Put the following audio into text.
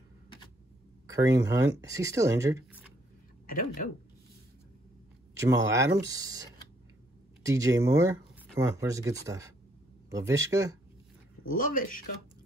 Kareem Hunt. Is he still injured? I don't know. Jamal Adams. DJ Moore. Come on, where's the good stuff? Lavishka. Lavishka.